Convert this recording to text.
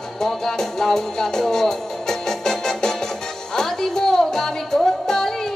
Mogak laun katon. Adi mo gami kotali.